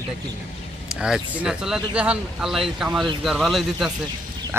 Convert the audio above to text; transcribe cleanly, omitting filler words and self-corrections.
কিনলাম। আচ্ছা। কিনা চলাতে যখন আল্লাহ কামার রোজগার ভালোই দিতেছে।